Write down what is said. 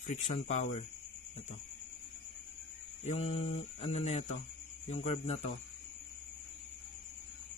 Friction power. Ito. Yung ano na ito, yung curve na to.